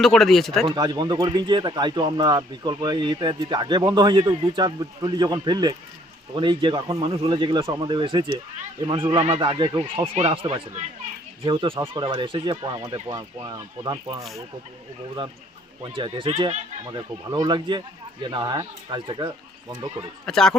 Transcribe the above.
করে দিয়েছে, তাই? এখন কাজ বন্ধ করে দিয়েছে। তা কাজ তো আমরা বিকল্প ইয়েতে যদি আগে বন্ধ হয়ে যেত, দু চার টলি যখন ফেললে তখন এই যে এখন মানুষগুলো যেগুলো সব আমাদের এসেছে, এই মানুষগুলো আমাদের আগে খুব সাহস করে আসতে পারছিল না। যেহেতু সাহস করে আবার এসেছে, আমাদের প্রধান উপপ্রধান পঞ্চায়েত এসেছে, আমাদের খুব ভালোও লাগছে যে না হ্যাঁ, কাজটাকে বন্ধ করেছে। আচ্ছা, এখন।